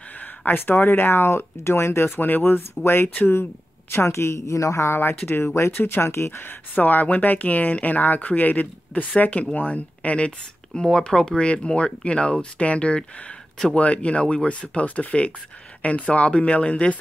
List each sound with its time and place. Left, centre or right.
0.5 s speech: left
2.1 s speech: left
3.9 s a woman's voice: left
4.9 s speech: left
5.5 s speech: left
5.8 s speech: left
6.7 s speech: left
10.7 s speech: centre